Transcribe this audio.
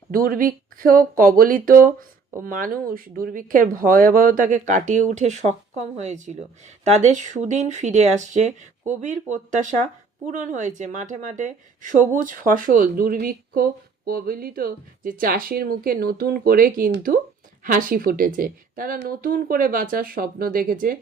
দুর্ভিক্ষ কবলিত মানুষ দুর্ভিক্ষের ভয়াবহতাকে কাটিয়ে উঠে সক্ষম হয়েছিল। তাদের সুদিন ফিরে আসছে। কবির প্রত্যাশা পূরণ হয়েছে। মাঠে মাঠে সবুজ ফসল, দুর্ভিক্ষ কবলিত যে চাষির মুখে নতুন করে কিন্তু হাসি ফুটেছে। তারা নতুন করে বাঁচার স্বপ্ন দেখেছে।